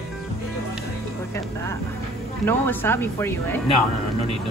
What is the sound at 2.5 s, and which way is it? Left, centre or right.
Speech, centre.